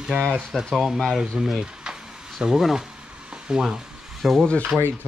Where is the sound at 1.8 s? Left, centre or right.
Centre.